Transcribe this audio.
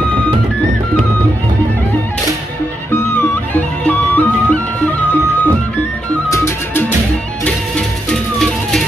(no speech)